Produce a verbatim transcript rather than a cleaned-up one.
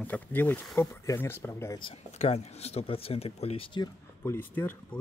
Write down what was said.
Вот так делайте, оп, и они расправляются. Ткань сто процентов полиэстер, полиэстер.